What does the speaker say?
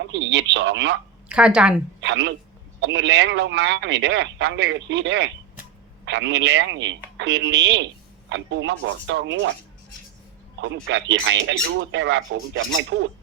วันที่ 22 เนาะ ค่ะอาจารย์ ขันมื้อแลงเรามานี่เด้อ ฟังเด้อ เอฟซีเด้อ ขันมื้อแลงนี่ คืนนี้ ขันปู่มาบอกต่องวด ผมก็สิให้ได้อยู่ แต่ว่าผมจะไม่พูด